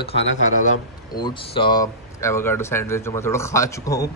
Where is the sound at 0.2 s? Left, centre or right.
Left.